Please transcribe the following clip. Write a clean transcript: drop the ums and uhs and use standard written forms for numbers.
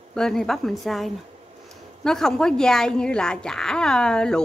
Bên này bắp mình xay nè, nó không có dai như là chả lụa.